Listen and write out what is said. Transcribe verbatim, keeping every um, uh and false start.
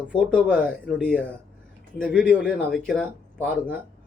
ஃபோட்டோவை என்னுடைய இந்த வீடியோவிலே நான் வைக்கிறேன், பாருங்கள்.